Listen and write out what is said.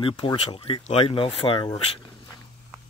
Newport's lighting off fireworks.